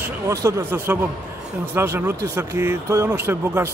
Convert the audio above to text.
Ostavlja za sobom jedan snažan utisak i to je ono što je bogatstvo.